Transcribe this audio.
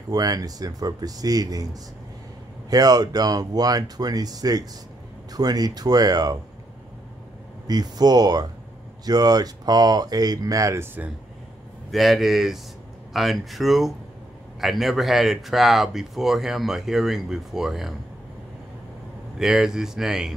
Anderson for proceedings held on 1/26/2012 before Judge Paul A. Madison. That is untrue. I never had a trial before him, a hearing before him. There's his name.